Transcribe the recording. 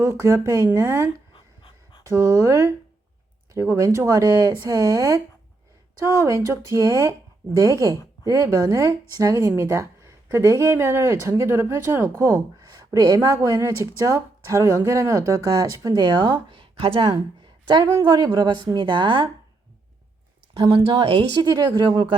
그 옆에 있는 둘, 그리고 왼쪽 아래 셋, 저 왼쪽 뒤에 네 개를 면을 지나게 됩니다. 그 네 개의 면을 전개도로 펼쳐놓고 우리 M하고 N을 직접 자로 연결하면 어떨까 싶은데요. 가장 짧은 거리 물어봤습니다. 자, 먼저 ACD를 그려볼까?